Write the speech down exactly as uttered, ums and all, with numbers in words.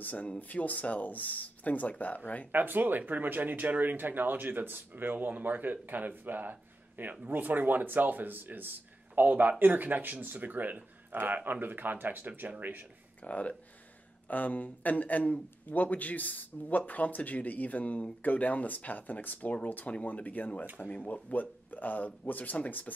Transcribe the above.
And fuel cells, things like that, right? Absolutely. Pretty much any generating technology that's available on the market, kind of, uh, you know, Rule twenty-one itself is, is all about interconnections to the grid uh, under the context of generation. Got it. Um, and, and what would you, what prompted you to even go down this path and explore Rule twenty-one to begin with? I mean, what, what, uh, was there something specific?